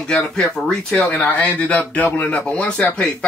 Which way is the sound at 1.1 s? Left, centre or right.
Centre.